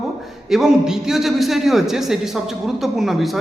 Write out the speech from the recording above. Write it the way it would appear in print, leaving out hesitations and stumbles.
এবং দ্বিতীয় যে বিষয়টি হচ্ছে সেটি সবচেয়ে গুরুত্বপূর্ণ বিষয়।